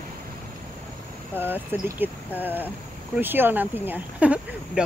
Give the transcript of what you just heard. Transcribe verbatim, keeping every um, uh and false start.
Uh, sedikit uh, krusial nantinya. Udah.